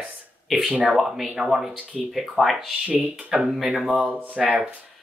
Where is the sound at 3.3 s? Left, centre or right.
Centre.